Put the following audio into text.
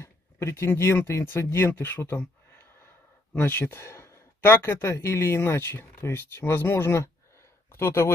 Претенденты, инциденты, что там. Значит, так это или иначе. То есть, возможно, кто-то в